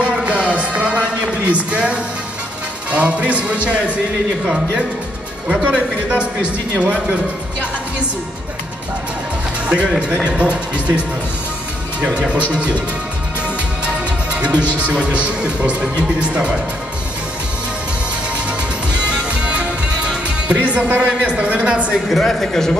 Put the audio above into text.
Эдуарда «Страна не близкая». Приз вручается Елене Ханге, которая передаст Кристине Ламберт. Я отвезу. Договорились, да нет, ну, естественно, я пошутил. Ведущий сегодня шутит, просто не переставая. Приз за второе место в номинации «Графика.